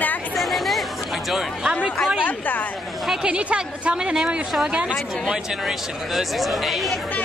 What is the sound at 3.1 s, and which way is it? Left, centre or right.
Speech, centre.